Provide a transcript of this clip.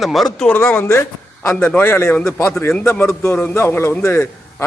அந்த மருத்துவர் தான் வந்து அந்த நோயாளியை வந்து பார்த்துட்டு, எந்த மருத்துவர் வந்து அவங்கள வந்து